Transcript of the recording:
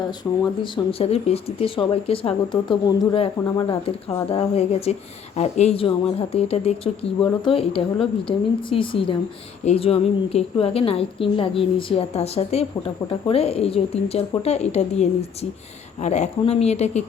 সমাধির সংসারের পেজটিতে সবাইকে স্বাগত। তো বন্ধুরা, এখন আমার রাতের খাওয়া দাওয়া হয়ে গেছে। আর এই যে আমার হাতে এটা দেখছো কি বলো তো, এটা হলো vitamin C serum. এই যে আমি মুখে একটু আগে নাইট ক্রিম লাগিয়ে নিয়েছি, আর তার সাথে ফোঁটা ফোঁটা করে এই যে 3-4 ফোঁটা এটা দিয়ে নিচ্ছি। আর এখন আমি এটাকে